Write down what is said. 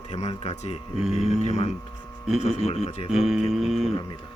대만까지 여기 있는 대만 독사슴벌레까지 해서 이렇게 분포를 합니다.